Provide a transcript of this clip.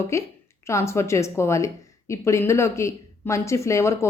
Transfer చేసుకోవాలి. ఇప్పుడు ఇందులోకి మంచి ఫ్లేవర్.